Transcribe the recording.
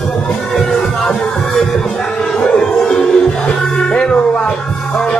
Hey,